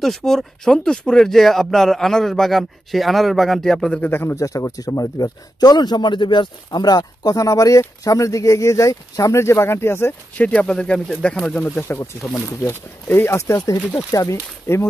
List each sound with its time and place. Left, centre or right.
0.0 s speech: centre
4.0 s speech: left
4.4 s a man's voice: left
10.3 s speech: centre
11.6 s speech: left